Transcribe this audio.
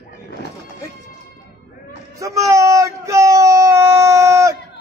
Smart guard!